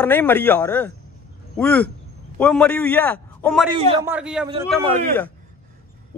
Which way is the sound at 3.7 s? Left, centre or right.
Centre.